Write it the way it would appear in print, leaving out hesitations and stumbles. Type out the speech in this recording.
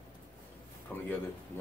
Come together.